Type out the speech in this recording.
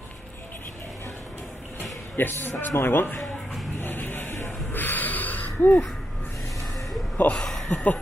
Yes, that's my one. Whew. Oh.